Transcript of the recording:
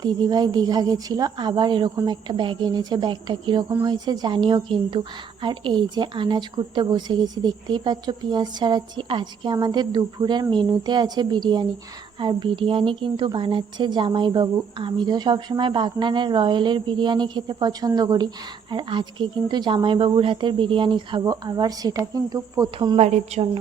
দিদিভাই দীঘা গেছিলো, আবার এরকম একটা ব্যাগ এনেছে। ব্যাগটা কীরকম হয়েছে জানিও কিন্তু। আর এই যে আনাজ কুটতে বসে গেছি, দেখতেই পাচ্ছ পেঁয়াজ ছাড়াচ্ছি। আজকে আমাদের দুপুরের মেনুতে আছে বিরিয়ানি, আর বিরিয়ানি কিন্তু বানাচ্ছে জামাইবাবু। আমি তো সবসময় বাগনানের রয়্যালের বিরিয়ানি খেতে পছন্দ করি, আর আজকে কিন্তু জামাইবাবুর হাতের বিরিয়ানি খাবো, আবার সেটা কিন্তু প্রথমবারের জন্য।